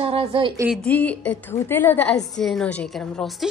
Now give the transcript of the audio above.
Şarezay êdî hotêla de ez najê kirim rastî.